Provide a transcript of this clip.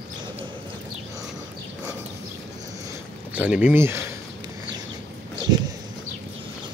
Kleine Mimi.